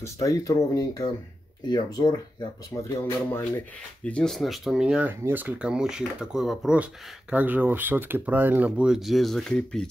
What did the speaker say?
Стоит ровненько. И обзор я посмотрел нормальный. Единственное, что меня несколько мучает такой вопрос, как же его все-таки правильно будет здесь закрепить.